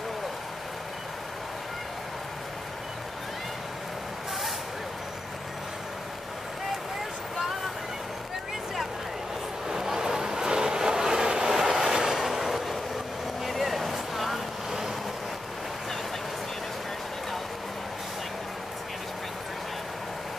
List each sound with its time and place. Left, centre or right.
9.7 s vehicle: centre